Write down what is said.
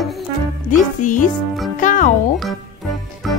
This is cow.